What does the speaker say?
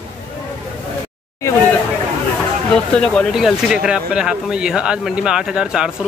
दोस्तों जो क्वालिटी की अलसी देख रहे हैं आप मेरे हाथों में, यह आज मंडी में 8,400।